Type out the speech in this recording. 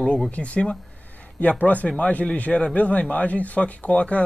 Logo aqui em cima. E a próxima imagem ele gera a mesma imagem, só que coloca